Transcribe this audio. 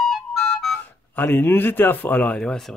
Allez, une unité à fond. Alors, allez, ouais, c'est vrai.